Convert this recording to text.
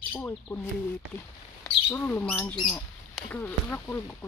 Oi, coniglietti. Loro lo mangiano. Raccolgo.